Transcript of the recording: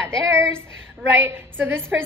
theirs, right? So this